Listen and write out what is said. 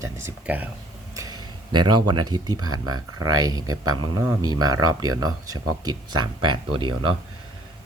จันทร์ที่ 19 ในรอบวันอาทิตย์ที่ผ่านมาใครเห็นใครปังบ้างเนาะมีมารอบเดียวเนาะเฉพาะกิจ 38 ตัวเดียวเนาะ